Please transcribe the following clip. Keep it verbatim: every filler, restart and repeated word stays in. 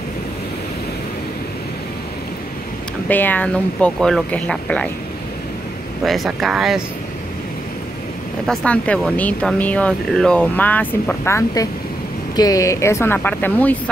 Vean un poco lo que es la playa. Pues acá es, es bastante bonito, amigos. Lo más importante que es una parte muy